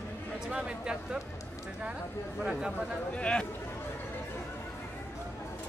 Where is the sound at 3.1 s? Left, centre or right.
Centre.